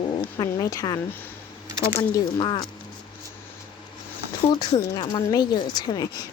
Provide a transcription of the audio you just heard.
มันไม่ทัน เพราะมันเยอะมาก พูดถึงอ่ะ มันไม่เยอะใช่ไหม